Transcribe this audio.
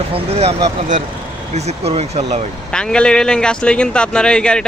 Phone দিলে আমরা আপনাদের রিসিভ করবো ইনশাল্লাহ ভাই। টাঙ্গাইলের এলেঙ্গা আসলেই কিন্তু আপনারা এই গাড়িটা।